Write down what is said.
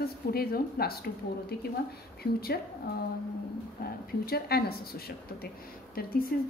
पुढे जाऊन ब्लास्टोपोर होते किंवा फ्युचर ॲनस असू शकतं ते. तर this is.